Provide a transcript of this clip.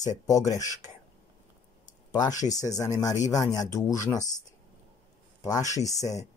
Se pogreške. Plaši se zanemarivanja dužnosti. Plaši se.